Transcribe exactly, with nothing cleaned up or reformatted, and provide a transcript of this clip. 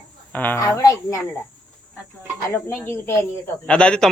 હા. આવડા જ નાનડા. આ લોકને જીવતે નહીં તો. આ દાદી.